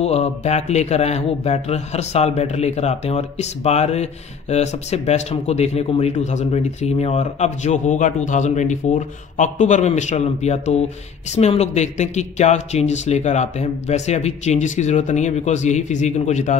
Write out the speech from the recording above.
Back लेकर आए हैं वो बेटर, हर साल बेटर लेकर आते हैं और इस बार सबसे बेस्ट हमको देखने को मिली 2023 में। और अब जो होगा 2024 अक्टूबर में मिस्टर ओलंपिया, तो इसमें हम लोग देखते हैं कि क्या चेंजेस लेकर आते हैं। वैसे अभी चेंजेस की ज़रूरत नहीं है because यही फिजिक उनको जिता।